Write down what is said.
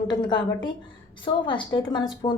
ఉంటుంది కాబట్టి. So first అయితే మనం స్పూన్.